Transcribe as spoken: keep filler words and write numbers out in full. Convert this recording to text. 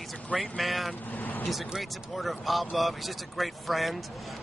He's a great man. He's a great supporter of Pablove. He's just a great friend.